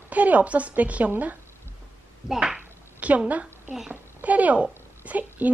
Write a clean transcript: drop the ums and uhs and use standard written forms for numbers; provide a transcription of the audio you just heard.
테리 없었을 때 기억나? 네. 기억나? 네. 테리.